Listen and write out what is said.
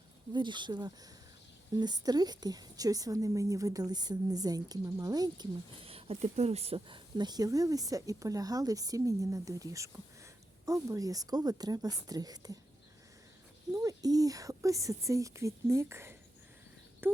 Вирішила не стригти, щось вони мені видалися низенькими, маленькими, а тепер усе нахилилися і полягали всі мені на доріжку. Обов'язково треба стригти. Ну і ось оцей квітник.